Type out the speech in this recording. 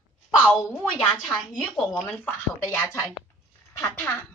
保護牙齒。如果我們發好的牙齒，怕它。